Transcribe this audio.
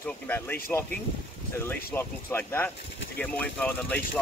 Talking about leash locking, so the leash lock looks like that. To get more info on the leash lock,